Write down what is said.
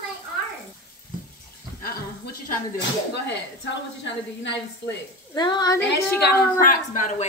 My arm. Uh-uh. What you trying to do? Go ahead. Tell her what you trying to do. You're not even slick. No, I didn't. And she got on Crocs, by the way.